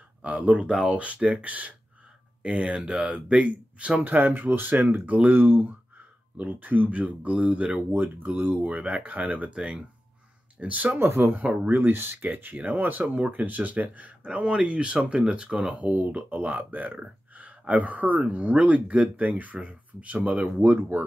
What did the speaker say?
Little dowel sticks. And they sometimes will send glue, little tubes of glue that are wood glue or that kind of a thing. And some of them are really sketchy, and I want something more consistent, and I want to use something that's going to hold a lot better. I've heard really good things from some other woodworkers.